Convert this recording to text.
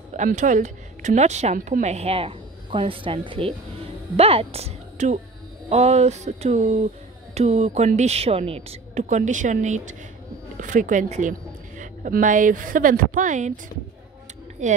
I'm told to not shampoo my hair constantly, but to also to condition it frequently. My seventh point.